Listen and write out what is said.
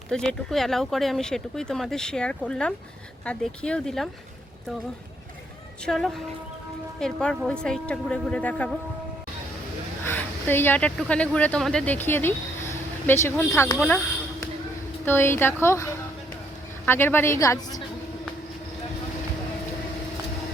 তো যেটুকু অ্যালাউ করে আমি সেটুকুই তোমাদের শেয়ার করলাম আর দেখিয়েও দিলাম। তো চলো এরপর ওই সাইডটা ঘুরে ঘুরে দেখাবো। তো এই জায়গাটা একটুখানি ঘুরে তোমাদের দেখিয়ে দিই, বেশিক্ষণ থাকবো না। তো এই দেখো, আগের বার এই গাছ।